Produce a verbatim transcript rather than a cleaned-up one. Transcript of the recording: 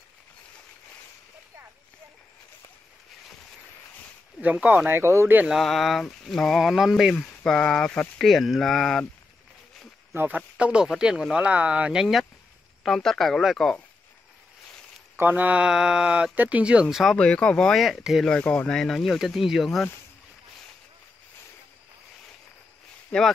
Giống cỏ này có ưu điểm là nó non mềm và phát triển là nó phát tốc độ phát triển của nó là nhanh nhất trong tất cả các loài cỏ. Còn uh, chất dinh dưỡng so với cỏ voi ấy, thì loài cỏ này nó nhiều chất dinh dưỡng hơn. Nhưng mà